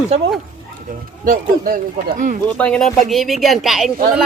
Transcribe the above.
Sabo. Putang ina pag-ibig yan. Kain ko na lang.